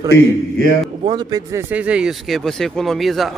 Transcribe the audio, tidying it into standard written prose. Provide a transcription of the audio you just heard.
Para ele. O bom do P16 é isso, que você economiza.